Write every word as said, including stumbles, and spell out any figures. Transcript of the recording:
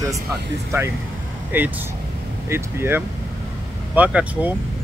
At this time, eight, eight p m. Back at home.